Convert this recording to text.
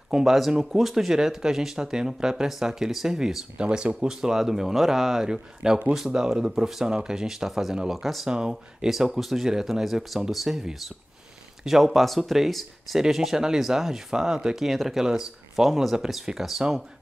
Com base no custo direto que a gente está tendo para prestar aquele serviço. Então vai ser o custo lá do meu honorário, né, o custo da hora do profissional que a gente está fazendo a locação, esse é o custo direto na execução do serviço. Já o passo 3 seria a gente analisar de fato, aqui entra aquelas fórmulas da precificação,